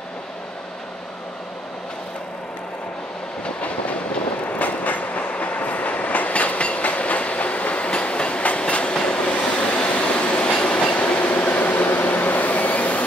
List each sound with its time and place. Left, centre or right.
3.4 s train: left